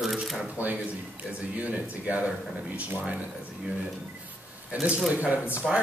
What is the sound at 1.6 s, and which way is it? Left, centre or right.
Speech, right.